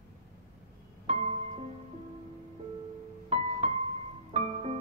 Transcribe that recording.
(no speech)